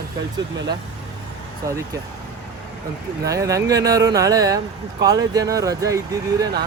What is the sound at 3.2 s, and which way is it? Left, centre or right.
Speech, centre.